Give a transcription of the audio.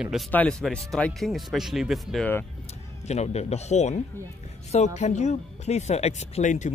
The style is very striking, especially with the horn. Yeah. So can you please explain to